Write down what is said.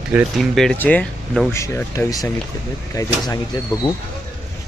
तिकडे तीन बेडचे 928 सांगितले, काहीतरी सांगितले, बघू.